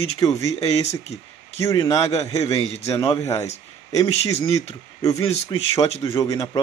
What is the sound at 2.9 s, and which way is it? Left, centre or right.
Speech, centre.